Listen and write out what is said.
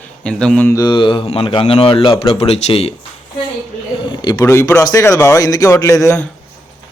ఇంతకుముందు మనకు అంగన్వాడిలో అప్పుడప్పుడు వచ్చేయి, ఇప్పుడు వస్తాయి కదా బావా, ఎందుకు ఇవ్వట్లేదు?